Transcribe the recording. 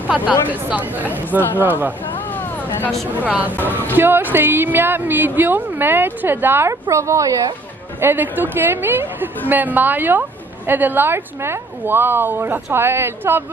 Patate sonte. Sa është radha? Ka shumë radhë. Kjo është e imja medium me cheddar, provoje. Edhe këtu kemi me mayo, edhe large me, wow, Rafael, qa.